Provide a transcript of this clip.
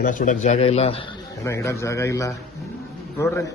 ಹೆಣ ಸುಡಕ್ ಜಾಗ ಇಲ್ಲ, ಹೆಣ ಇಡಕ್ ಜಾಗ ಇಲ್ಲ ನೋಡ್ರಿ.